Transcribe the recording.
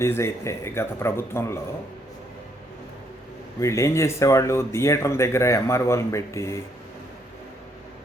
Release అయితే గత ప్రభుత్వంలో వీళ్ళు ఏం చేసేవాళ్ళు, థియేటర్ల దగ్గర ఎంఆర్ఓలను పెట్టి.